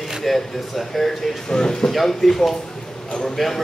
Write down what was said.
That it's a heritage for young people. Remember.